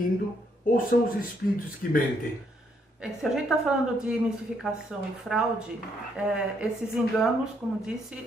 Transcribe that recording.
Ou são os espíritos que mentem? Se a gente está falando de mistificação e fraude, esses enganos, como disse,